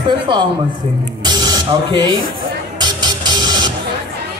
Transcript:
Performance, ok?